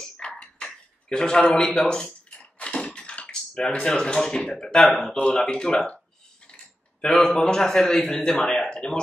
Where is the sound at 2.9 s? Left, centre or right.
Centre.